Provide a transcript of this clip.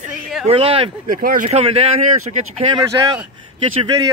We're live. The cars are coming down here, so get your cameras out, get your video.